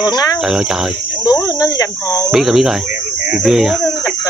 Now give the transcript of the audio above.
Trời ơi trời. Búa nó đi làm hồ. Biết rồi, biết rồi. Ghê à.